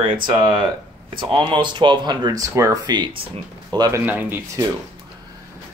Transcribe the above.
It's almost 1,200 square feet, 1,192.